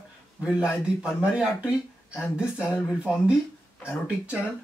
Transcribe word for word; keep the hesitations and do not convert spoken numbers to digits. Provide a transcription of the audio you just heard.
will lie the pulmonary artery, and this channel will form the aortic channel.